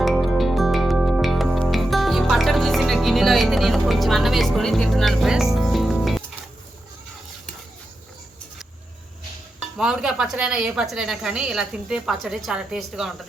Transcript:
ఈ పచ్చడి తీసిన గిన్నెలో అయితే నేను కొంచెం అన్నం వేసుకొని తింటున్నాను ఫ్రెండ్స్. మామిడికాయ పచ్చడైనా ఏ పచ్చడైనా కానీ ఇలా తింటే పచ్చడి చాలా టేస్ట్గా ఉంటుంది.